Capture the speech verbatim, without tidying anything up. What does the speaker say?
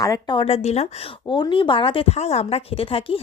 আর একটা অর্ডার দিলাম, উনি বানাতে থাক, আমরা খেতে থাকি।